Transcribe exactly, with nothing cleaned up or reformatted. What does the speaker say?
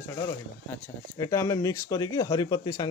ସେଟା ରହିଲା। ଆଚ୍ଛା ଆଚ୍ଛା। ଏଟା ଆମେ ମିକ୍ସ କରିକି ହରିପତି ସାଙ୍ଗେ।